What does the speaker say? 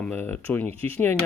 Mamy czujnik ciśnienia.